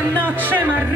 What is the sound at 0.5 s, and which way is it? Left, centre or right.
Music, right.